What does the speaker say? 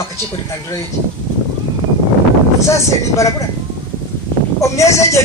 Akakiiko nikanjurayo gye. Nsaasire nimbarabura. Omu myezi egi.